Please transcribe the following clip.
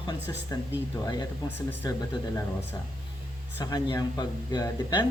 Consistent dito ay ito pong si Mr. Bato de la Rosa sa kanyang pag-depend.